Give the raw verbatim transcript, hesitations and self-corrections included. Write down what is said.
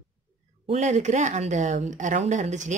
உள்ளே இருக்கிற அந்த ரவுண்டாக இருந்துச்சு இல்லையா?